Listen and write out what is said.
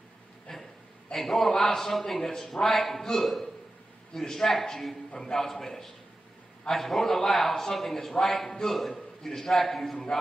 And don't allow something that's right and good to distract you from God's best. I said, don't allow something that's right and good to distract you from God's